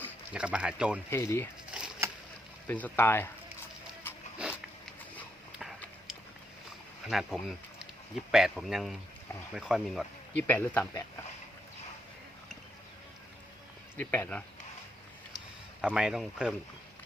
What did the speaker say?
อย่างกับมหาโจร เท่ดี เป็นสไตล์ ขนาดผม28ผมยังไม่ค่อยมีหนวด 28หรือ38อะ28นะ ทำไมต้องเพิ่ม